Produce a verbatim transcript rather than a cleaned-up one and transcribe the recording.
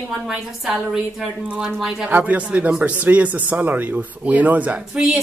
One might have salary. Third one might have overtime, Obviously, number something. three is the salary. We- We know that. Three is.